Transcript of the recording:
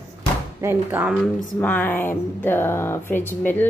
Then comes the fridge middle.